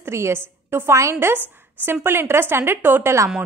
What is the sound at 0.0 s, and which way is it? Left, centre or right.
A woman's voice, right.